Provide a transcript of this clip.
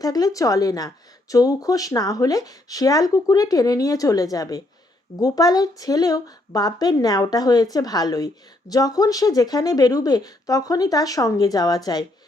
থাকলে চলে না, চৌখোশ না হলে শেয়াল কুকুরে টেনে নিয়ে চলে যাবে। গোপালের ছেলেও বাপের ন্যাওটা হয়েছে ভালোই। যখন সে যেখানে বেরুবে তখনই তার সঙ্গে যাওয়া চাই।